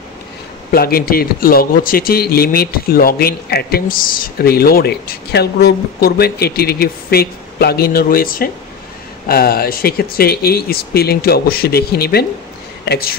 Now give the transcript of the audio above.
প্লাগইনটির log হচ্ছে এটি, limit log in attempts reloaded. খেয়াল করবেন এটির একটি ফেক প্লাগইন রয়েছে, সেক্ষেত্রে এই স্পেলিংটি অবশ্যই দেখে নেবেন।